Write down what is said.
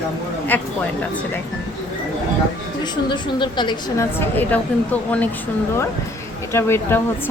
এক পয়েন্ট আছে। দেখেন, খুবই সুন্দর সুন্দর কালেকশন আছে। এটাও কিন্তু অনেক সুন্দর। এটা ওয়েটটাও হচ্ছে।